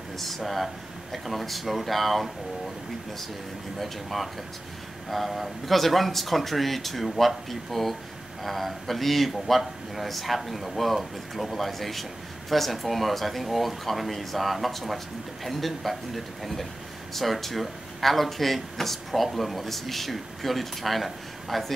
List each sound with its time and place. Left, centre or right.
0.2 s speech: centre
3.8 s speech: centre